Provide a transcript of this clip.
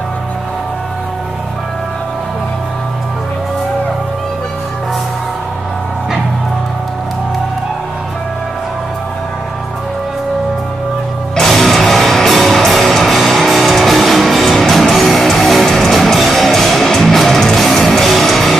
(no speech)